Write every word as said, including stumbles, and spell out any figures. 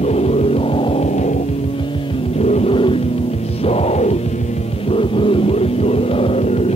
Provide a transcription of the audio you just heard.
Do it all. Hear me shout, hit me with your hate.